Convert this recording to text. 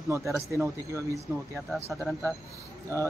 नव्हत्या, रस्ते नव्हते किंवा वीज नव्हती. आता साधारणतः